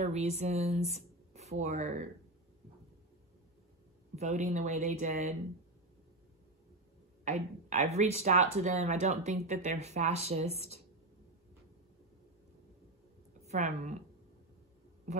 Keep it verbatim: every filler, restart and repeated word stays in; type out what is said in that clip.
Reasons for voting the way they did. I, I've reached out to them. I don't think that they're fascist from what